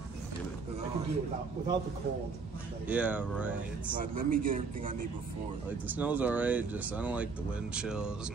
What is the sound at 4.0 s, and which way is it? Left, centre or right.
A man's voice, right.